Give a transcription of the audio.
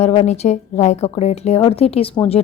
ઉમેરવાની છે. રાઈ કકડે એટલે અડધી ટીસ્પૂન.